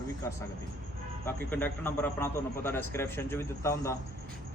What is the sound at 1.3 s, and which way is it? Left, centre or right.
A man's voice, centre.